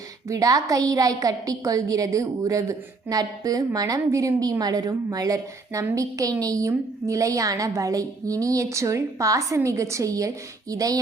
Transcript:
விடாக்கயிறாய் கட்டிக் கொள்கிறது உறவு. நட்பு மனம் விரும்பி மலரும் மலர். நம்பிக்கை நெய்யும் நிலையான வலை. இனிய சொல் பாசமிகு செயல் இதயம்.